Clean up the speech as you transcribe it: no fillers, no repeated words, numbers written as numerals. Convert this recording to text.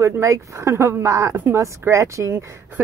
Would make fun of my scratching.